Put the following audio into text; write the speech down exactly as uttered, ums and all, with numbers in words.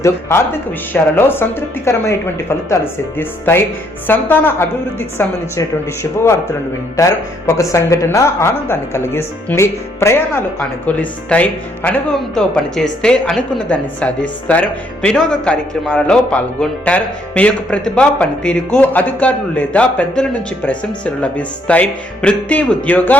ఆర్థిక విషయాలలో సంతృప్తికరమైనటువంటి ఫలితాలు సిద్ధిస్తాయి. సంతాన అభివృద్ధికి సంబంధించినటువంటి శుభవార్తలను వింటారు. ఒక సంఘటన ఆనందాన్ని కలిగిస్తుంది. ప్రయాణాలు అనుకూలిస్తాయి. అనుభవంతో పనిచేస్తే అనుకున్న దాన్ని సాధిస్తారు. వినోద కార్యక్రమాలలో పాల్గొంటారు. మీ యొక్క ప్రతిభ పనితీరుకు అధికారులు లేదా పెద్దల నుంచి ప్రశంసలు లభిస్తాయి. వృత్తి, ఉద్యోగ.